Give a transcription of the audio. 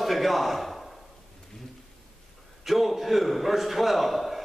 To God. Joel 2, verse 12.